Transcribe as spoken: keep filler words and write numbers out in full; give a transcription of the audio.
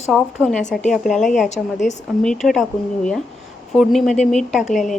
Soft होण्यासाठी आपल्याला याच्यामध्येच मीठ टाकून घेऊया. फोडणीमध्ये मीठ टाकलेले.